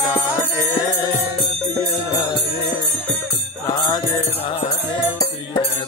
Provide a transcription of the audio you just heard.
Radhe Priya Radhe Radhe Radhe Priya.